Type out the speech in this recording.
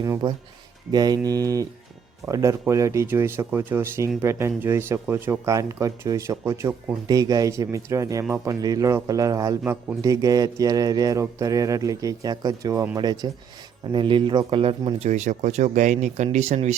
ઉપર ગાયની udder quality જોઈ શકો છો, સિંગ પેટર્ન જોઈ શકો છો, કાનકટ જોઈ શકો છો. કુંઢી ગાય છે મિત્રો, અને એમાં પણ લીલો કલર. હાલમાં કુંઢી ગાય અત્યારે rare of the rare, એટલે કે ક્યાંક જ જોવા મળે છે અને લીલો કલર પણ જોઈ શકો છો. ગાયની કન્ડિશન વિશે.